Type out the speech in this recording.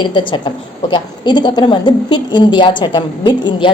திருத்த சட்டம். ஓகே, இதுக்கப்புறம் வந்து பிட் இந்தியா சட்டம், பிட் இந்தியா.